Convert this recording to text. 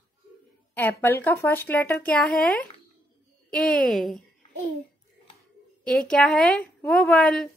Apple का first letter क्या है? ए। ए क्या है? वोवल।